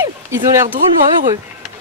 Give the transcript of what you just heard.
Ils ont l'air drôlement heureux.